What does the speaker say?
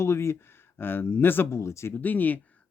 Голові, не забули цій людині.